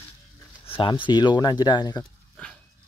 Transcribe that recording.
3-4 โลน่าจะได้นะครับ